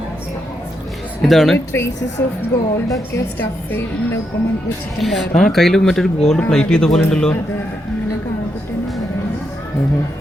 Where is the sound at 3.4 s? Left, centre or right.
Left.